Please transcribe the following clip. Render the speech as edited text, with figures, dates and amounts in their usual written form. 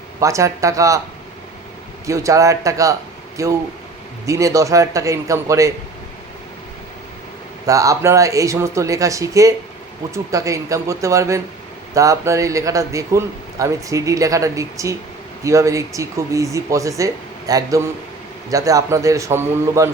5,000 টাকা, কেউ 4,000 টাকা, কেউ দিনে 10,000 টাকা ইনকাম করে। তা আপনারা এই সমস্ত লেখা শিখে প্রচুর টাকা ইনকাম করতে পারবেন। তা আপনার এই লেখাটা দেখুন, আমি 3D লেখাটা লিখছি, কীভাবে লিখছি খুব ইজি প্রসেসে, একদম যাতে আপনাদের মূল্যবান।